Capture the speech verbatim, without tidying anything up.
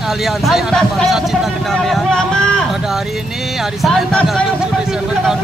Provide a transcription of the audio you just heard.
Aliansi Anak Bangsa Cinta Kedamaian. Pada hari ini, hari Senin tanggal tujuh Desember tahun.